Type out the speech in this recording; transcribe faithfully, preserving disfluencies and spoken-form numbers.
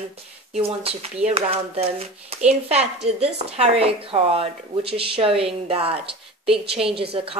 You want to be around them. In fact, this tarot card, which is showing that big changes are coming.